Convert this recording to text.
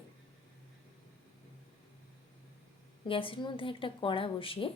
গ্যাসের মধ্যে একটা কড়া বসিয়ে।